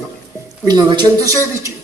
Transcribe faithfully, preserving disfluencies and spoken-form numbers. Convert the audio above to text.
millenovecentosedici.